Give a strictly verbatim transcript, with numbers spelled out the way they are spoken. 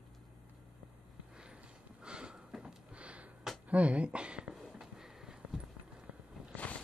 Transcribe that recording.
Alright.